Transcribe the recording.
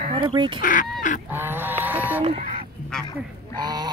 Water break. Here.